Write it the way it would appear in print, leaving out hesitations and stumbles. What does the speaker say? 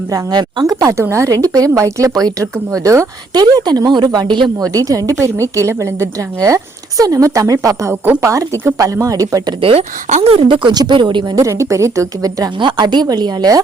கிளம்புறாங்க. அங்க பார்த்தோம்னா ரெண்டு பேரும் பைக்ல போயிட்டு இருக்கும் போது தெரியாதனமா ஒரு வண்டியில மோதி ரெண்டு பேருமே கீழே விழுந்துடுறாங்க. ஸோ நம்ம தமிழ் பாப்பாவுக்கும் பாரதிக்கும் பலமா அடிபட்டுருது. அங்க இருந்து கொஞ்சம் பேர் ஓடி வந்து ரெண்டு பேரையும் தூக்கி விடுறாங்க. அதே வழியால